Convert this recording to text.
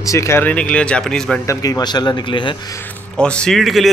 अच्छे खैर नहीं निकले हैं, जापानीज़ बैंटम के ही माशाल्लाह निकले हैं। और सीड के लिए।